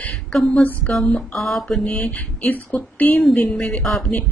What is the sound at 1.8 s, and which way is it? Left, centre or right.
A woman's voice, centre.